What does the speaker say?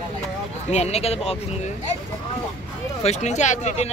మీ అన్నే కదా boxing first నుంచి అథ్లీట్.